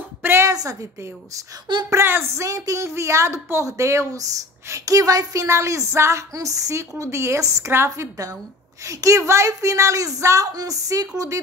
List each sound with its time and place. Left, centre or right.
0.2 s a sound: right
0.5 s a woman's voice: right
1.9 s a woman's voice: right
2.4 s a woman's voice: right